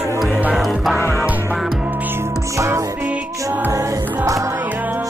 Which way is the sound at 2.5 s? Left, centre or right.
Right.